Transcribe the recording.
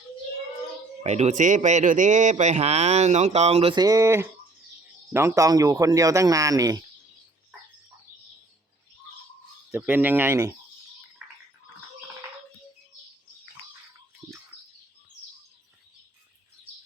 ไปดูซิไปดูดิไปหาน้องตองดูซิ น้องตองอยู่คนเดียวตั้งนานนี่ จะเป็นยังไงนี่